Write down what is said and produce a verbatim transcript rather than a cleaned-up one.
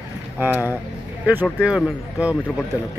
A el sorteo del mercado metropolitano.